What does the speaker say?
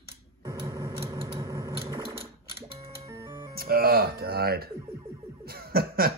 Ah, died.